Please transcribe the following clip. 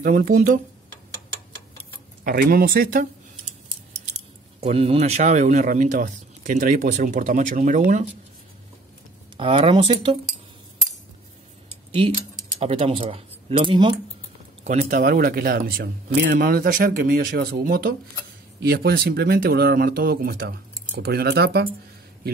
Encontramos el punto, arrimamos esta con una llave o una herramienta que entra ahí, puede ser un portamacho número 1. Agarramos esto y apretamos acá. Lo mismo con esta válvula que es la de admisión. Viene el manual de taller que medio lleva su moto y después es simplemente volver a armar todo como estaba, poniendo la tapa.